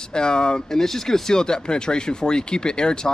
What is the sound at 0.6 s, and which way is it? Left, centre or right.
Speech, centre.